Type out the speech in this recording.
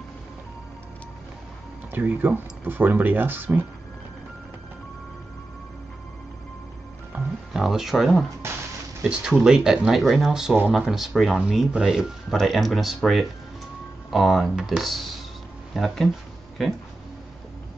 There you go, before anybody asks me. All right, now let's try it on. It's too late at night right now, so I'm not going to spray it on me, but I am going to spray it on this napkin. Okay.